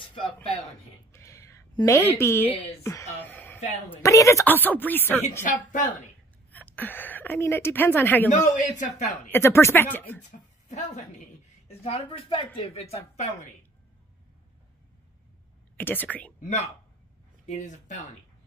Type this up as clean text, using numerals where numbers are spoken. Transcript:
A felony. Maybe. It is a felony. But it is also research. It's a felony. I mean, it depends on how you look. No, it's a felony. It's a perspective. No, it's a felony. It's not a perspective. It's a felony. I disagree. No. It is a felony.